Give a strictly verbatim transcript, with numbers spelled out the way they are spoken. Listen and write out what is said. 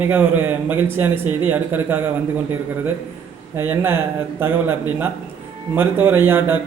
மிக ஒரு மகிழ்ச்சியான செய்தி அடுக்கடுக்காக வந்து கொண்டிருக்கிறது. என்ன தகவல் அப்படின்னா, மருத்துவர் ஐயா டாக்டர்.